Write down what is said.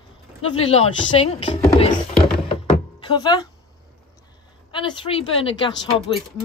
Lovely large sink with cover and a 3-burner gas hob with